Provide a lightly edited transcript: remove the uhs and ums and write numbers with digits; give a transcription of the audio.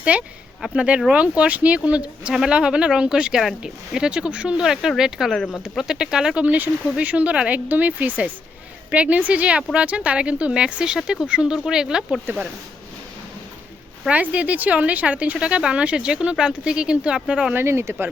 আপনাদের রং কষ নিয়ে কোনো ঝামেলা হবে না, রং কষ গ্যারান্টি। এটা হচ্ছে খুব সুন্দর একটা রেড কালারের মধ্যে, প্রত্যেকটা কালার কম্বিনেশন খুবই সুন্দর আর একদমই free size. Pregnancy যে আপুরা আছেন তারা কিন্তু ম্যাক্সির সাথে খুব সুন্দর করে এগুলো পরতে পারেন। প্রাইস দিয়ে দিচ্ছি অনলি 350 টাকা। বাংলাদেশের যে কোনো প্রান্ত থেকে কিন্তু আপনারা অনলাইনে নিতে পারবেন।